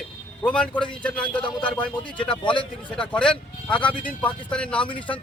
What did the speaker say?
প্রমাণ করে দিয়েছেন নরেন্দ্র দামোদর ভাই মোদী, যেটা বলেন তিনি সেটা করেন। আগামী দিন পাকিস্তানের নাম নিশান।